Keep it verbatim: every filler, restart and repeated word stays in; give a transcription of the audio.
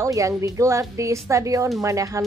L yang digelar di Stadion Manahan.